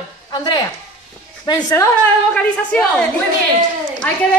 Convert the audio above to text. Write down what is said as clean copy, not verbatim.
Andrea, vencedora de vocalización. Muy bien. Hay que ver.